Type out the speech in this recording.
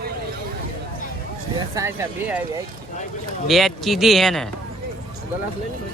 બે જ કીધી હે ને.